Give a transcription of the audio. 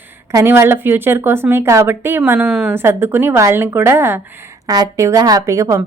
కానీ వాళ్ళ ఫ్యూచర్ కోసమే కాబట్టి మనం సర్దుకుని వాళ్ళని కూడా యాక్టివ్గా హ్యాపీగా.